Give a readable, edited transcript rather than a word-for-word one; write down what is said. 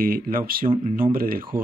La opción nombre del host.